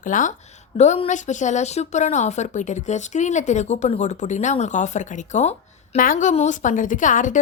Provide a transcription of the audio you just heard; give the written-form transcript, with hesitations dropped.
Domino's பிஸாவில் சூப்பரான offer போயிட்டு இருக்குது. ஸ்க்ரீனில் தெரிய கூப்பன் கோடு போட்டிங்கன்னா உங்களுக்கு ஆஃபர் கிடைக்கும். மேங்கோ மூஸ் பண்ணுறதுக்கு 1/2 லிட்டர்.